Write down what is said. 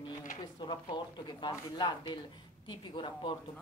In questo rapporto che va al di là del tipico rapporto.